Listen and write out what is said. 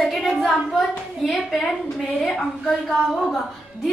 Second example, ये pen मेरे uncle का होगा।